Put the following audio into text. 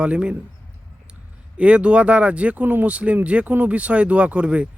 জালিমিন। এ দোয়া দ্বারা যে কোনো মুসলিম যে কোনো বিষয়ে দোয়া করবে।